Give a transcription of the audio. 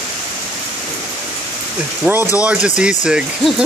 World's largest e-cig.